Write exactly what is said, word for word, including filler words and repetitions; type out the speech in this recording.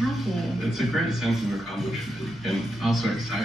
Happy. It's a great sense of accomplishment and also excitement.